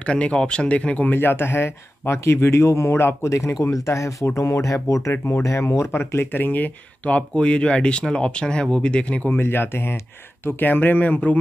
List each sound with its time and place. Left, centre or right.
0.0 s speech: left
1.1 s speech: left
3.0 s speech: left
5.2 s speech: left
9.3 s speech: left
10.4 s speech: left